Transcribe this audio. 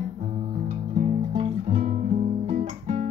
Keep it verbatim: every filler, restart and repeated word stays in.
(no speech)